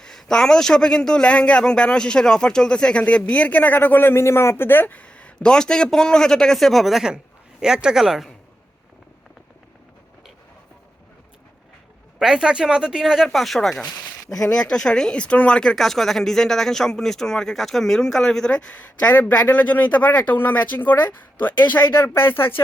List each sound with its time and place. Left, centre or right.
0.0 s speech: centre
12.2 s speech: centre
13.8 s a sound: left
14.5 s speech: centre; by 22.6 s left